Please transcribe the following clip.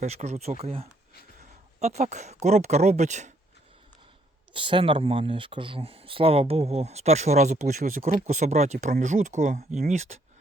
Я ж кажу, цокає. А так, коробка робить. Все нормально, я ж кажу. Слава Богу, з першого разу вийшло і коробку собрати, і проміжутку, і міст.